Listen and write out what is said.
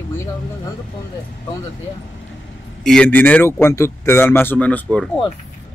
Ando pa donde sea. ¿Y en dinero cuánto te dan más o menos por...? Pues,